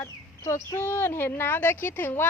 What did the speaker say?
สดชื่นเห็นน้ำแล้วคิดถึงว่า